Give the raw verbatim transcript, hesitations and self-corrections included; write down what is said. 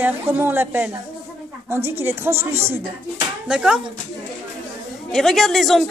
Comment on l'appelle? On dit qu'il est translucide. D'accord? Et regarde les ombres.